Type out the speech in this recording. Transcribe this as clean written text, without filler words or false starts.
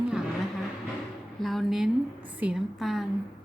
หลังนะคะ เราเน้นสีน้ำตาล